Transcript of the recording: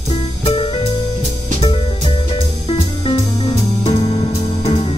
(no speech)